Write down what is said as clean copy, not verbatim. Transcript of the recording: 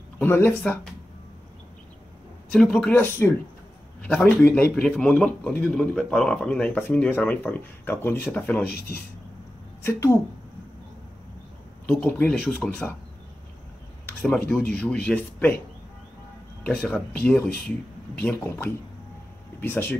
On enlève ça. C'est le procureur seul. La famille Naï peut rien faire. On dit de demander pardon à la famille Naï parce que c'est la famille qui a conduit cette affaire en justice. C'est tout. Donc comprenez les choses comme ça. C'est ma vidéo du jour. J'espère qu'elle sera bien reçue, bien comprise. Et puis sachez